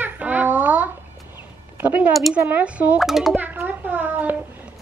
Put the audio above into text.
Oh. Tapi nggak bisa masuk. Nggak kotor.